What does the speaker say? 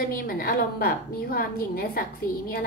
มีเหมือนอารมณ์แบบมีความหยิ่งในศักดิ์ศรีมีอะไร